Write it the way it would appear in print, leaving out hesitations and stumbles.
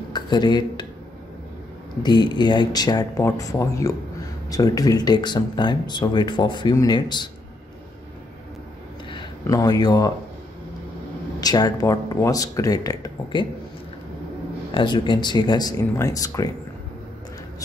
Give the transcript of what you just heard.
Create the AI chatbot for you. So it will take some time, so wait for a few minutes. Now your chatbot was created. Okay, as you can see guys in my screen.